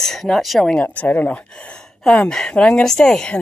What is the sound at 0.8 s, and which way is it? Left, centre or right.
Speech, left.